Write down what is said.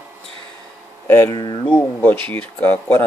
È lungo circa